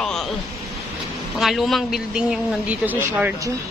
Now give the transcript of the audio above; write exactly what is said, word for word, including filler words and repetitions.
Mga lumang building yung nandito sa Sharjah.